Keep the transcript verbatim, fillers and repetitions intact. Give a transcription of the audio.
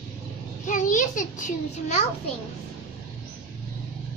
You can use it to smell things.